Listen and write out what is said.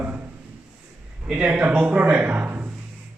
এটা একটা বক্ররেখা।